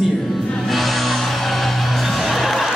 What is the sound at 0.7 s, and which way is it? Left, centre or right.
Music, centre.